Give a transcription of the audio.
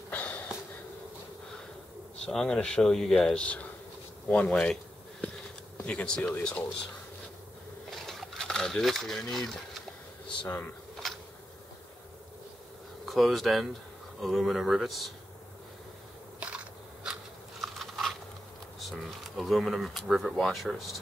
So I'm going to show you guys one way you can seal these holes. Now to do this, you're going to need some closed end aluminum rivets, some aluminum rivet washers.